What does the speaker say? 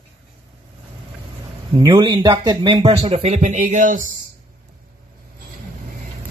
Newly inducted members of the Philippine Eagles.